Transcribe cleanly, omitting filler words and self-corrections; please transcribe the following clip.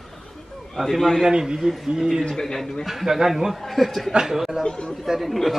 Sembang dengan ni di Cakap Ganu eh. Kat Ganu ah. Dalam tu kita ada dua.